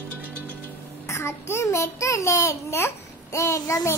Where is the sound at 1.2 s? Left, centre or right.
Left.